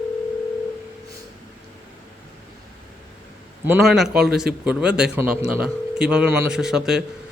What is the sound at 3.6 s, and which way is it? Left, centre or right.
A man's voice, centre.